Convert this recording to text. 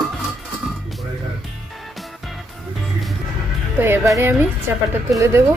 তো এবারে আমি চাপাটা তুলে দেব।